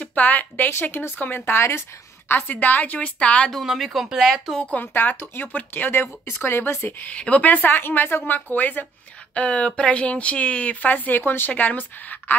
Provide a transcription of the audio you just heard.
Deixe aqui nos comentários a cidade, o estado, o nome completo, o contato e o porquê eu devo escolher você. Eu vou pensar em mais alguma coisa pra gente fazer quando chegarmos a